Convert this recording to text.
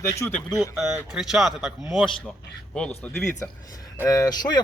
Буде чути, буду кричати так мощно, голосно. Дивіться, що я.